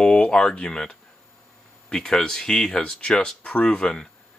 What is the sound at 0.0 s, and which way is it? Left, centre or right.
Speech, centre.